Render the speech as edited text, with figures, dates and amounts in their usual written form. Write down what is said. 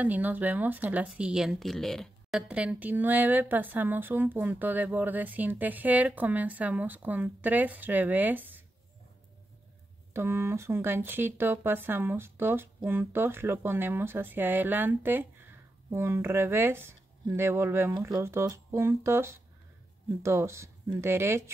Y nos vemos en la siguiente hilera. La 39 pasamos un punto de borde sin tejer, comenzamos con 3 revés, tomamos un ganchito, pasamos 2 puntos, lo ponemos hacia adelante, un revés, devolvemos los 2 puntos, 2 derechos.